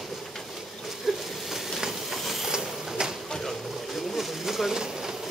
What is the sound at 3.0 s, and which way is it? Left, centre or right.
Pigeon, centre.